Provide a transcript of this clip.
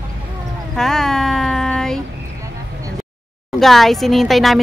Hi! Guys, hinihintay namin.